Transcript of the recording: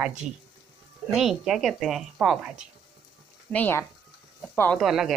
भाजी नहीं, क्या कहते हैं, पाव भाजी नहीं यार, पाव तो अलग है।